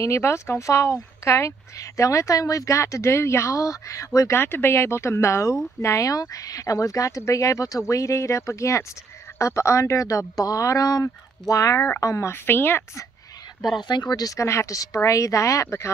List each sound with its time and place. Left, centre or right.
0.0 s speech: left
4.3 s a woman's voice: left
12.3 s a woman's voice: left
14.0 s speech: left
14.4 s speech: left